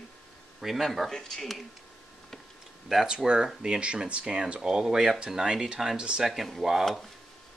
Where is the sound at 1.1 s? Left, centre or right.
Centre.